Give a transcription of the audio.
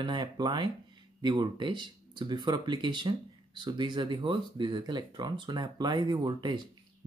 When I apply the voltage, so before application, so these are the holes, these are the electrons. When I apply the voltage,